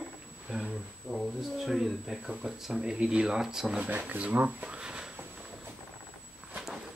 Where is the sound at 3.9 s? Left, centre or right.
Right.